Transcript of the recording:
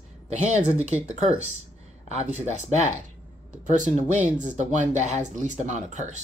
The hands indicate the curse. Obviously, that's bad. The person who wins is the one that has the least amount of curse.